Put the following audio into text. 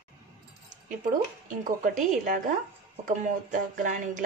ఇప్పుడు ఇంకొకటి ఇలాగా ఒక మూత గ్లానీ.